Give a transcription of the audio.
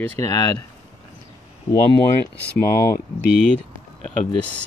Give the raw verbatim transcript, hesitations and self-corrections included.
You're just gonna add one more small bead of this.